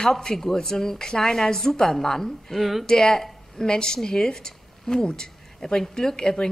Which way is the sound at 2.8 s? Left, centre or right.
Left.